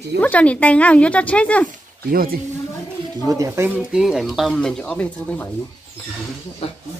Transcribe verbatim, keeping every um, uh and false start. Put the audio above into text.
Mất cho nị tay ngao nhớ cho chết rồi. Chỉ có gì? Chỉ có tiền phải cái em bao mình cho bên thằng bên mày.